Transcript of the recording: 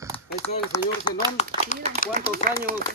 Ahí está el señor Zenón. ¿Cuántos años?